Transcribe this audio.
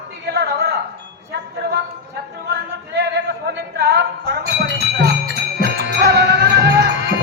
ಇಲ್ಲದವರ ಶತ್ರುಗಳನ್ನು ತಿಳಿಯಬೇಕು ಸೌಮಿತ್ರ, ಪರಮ ಪವಿತ್ರ.